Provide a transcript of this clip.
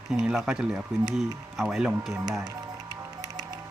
ทีนี้เราก็จะเหลือพื้นที่เอาไว้ลงเกมได้